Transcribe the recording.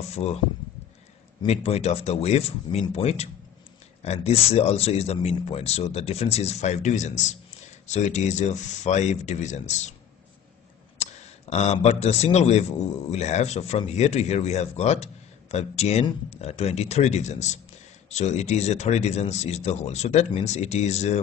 Of midpoint of the wave, mean point, and this also is the mean point. So the difference is 5 divisions. So it is 5 divisions. But the single wave will have, so from here to here we have got 5, 10, 20, 30 divisions. So it is 30 divisions is the whole. So that means it is